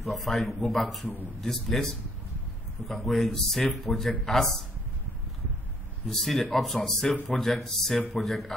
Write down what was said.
Your file, you go back to this place. You can go here, you save project as. You see the option save project, save project.